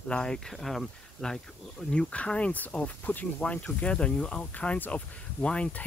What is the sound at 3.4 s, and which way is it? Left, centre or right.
Speech, left.